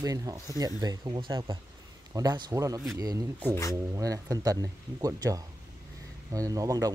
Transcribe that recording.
Bên họ xác nhận về không có sao cả. Còn đa số là nó bị những củ này, này phân tần này, những cuộn trở nó bằng đồng.